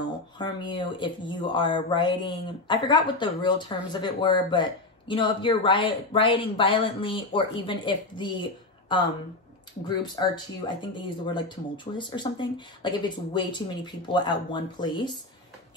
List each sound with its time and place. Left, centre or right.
0.4 s speech: centre